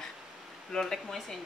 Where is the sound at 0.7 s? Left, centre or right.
Centre.